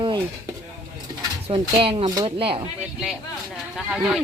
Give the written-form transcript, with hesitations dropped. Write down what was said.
ย ส่วนแกงน่ะเบิดแล้ว เบิดแล้วก็เฮาย่อย